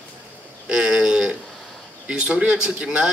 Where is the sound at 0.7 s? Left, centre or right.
Centre.